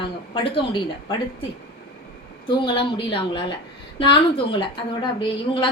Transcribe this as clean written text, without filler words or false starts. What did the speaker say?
படுக்க முடியல, படுத்து தூங்கலாம் முடியல அவங்களால. நானும் தூங்கலை. அதோட அப்படியே இவங்களா.